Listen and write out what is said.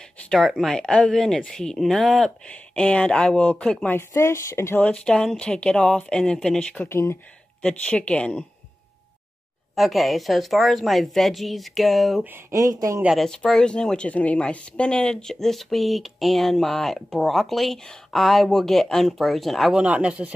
Start my oven, it's heating up, and I will cook my fish until it's done, take it off, and then finish cooking the chicken. Okay, so as far as my veggies go, anything that is frozen, which is going to be my spinach this week and my broccoli, I will get unfrozen. I will not necessarily